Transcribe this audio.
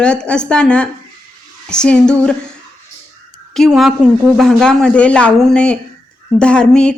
असताना शेंदूर किंवा कुंकू भांगामध्ये लावू नये. धार्मिक.